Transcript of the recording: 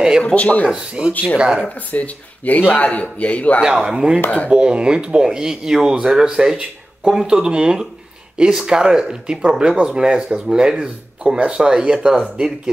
É bom pra cacete, cara. É bom pra cacete. E é hilário. E é hilário. Não, é muito bom, muito bom. E o 007, como todo mundo, esse cara, ele tem problema com as mulheres, que as mulheres começam a ir atrás dele,